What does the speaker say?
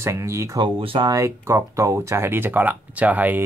乘以 cosine 角度就係呢隻角啦，就係。